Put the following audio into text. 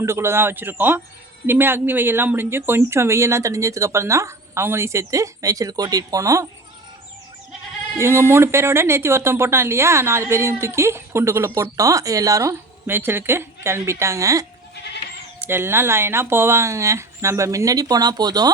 கூண்டுக்குள்ளே தான் வச்சுருக்கோம். இனிமேல் அக்னி வெயிலெல்லாம் முடிஞ்சு கொஞ்சம் வெயிலெல்லாம் தணிஞ்சதுக்கப்புறம் தான் அவங்களையும் சேர்த்து மேய்ச்சலுக்கு ஓட்டிகிட்டு போகணும். இவங்க 3 பேரோட நேற்று ஒருத்தன் போட்டான் இல்லையா, 4 பேரையும் தூக்கி கூண்டுக்குள்ளே போட்டோம். எல்லோரும் மேய்ச்சலுக்கு கிளம்பிட்டாங்க. எல்லாம் லைனாக போவாங்கங்க. நம்ம முன்னாடி போனால் போதும்.